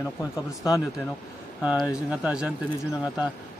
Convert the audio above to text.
ནོག། ཁོང་ཀ་བར་སྟན་ཡོད་དེ་ནོག། ང་ཏང་གཞན་ཏེ་ནེ་ཞུ་ན་ང་ཏང་